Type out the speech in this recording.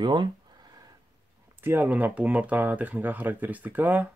Τι άλλο να πούμε από τα τεχνικά χαρακτηριστικά;